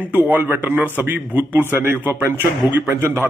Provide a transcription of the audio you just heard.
To all वेटरनर, सभी भूतपूर्व सैनिक अथवा पेंशन भोगी पेंशन।